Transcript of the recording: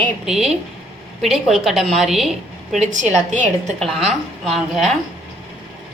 இப்படி பிடி கொழுக்கட்டை மாதிரி பிடிச்சி எல்லாத்தையும் எடுத்துக்கலாம். வாங்க.